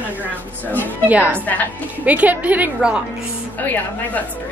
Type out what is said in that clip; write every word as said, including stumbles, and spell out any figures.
Gonna drown, so Yeah. there's that. We kept hitting rocks. Oh yeah, my butt's.